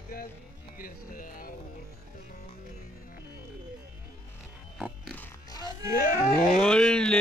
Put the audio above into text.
Ole.